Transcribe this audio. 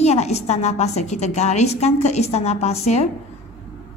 Ialah Istana Pasir. Kita gariskan ke Istana Pasir.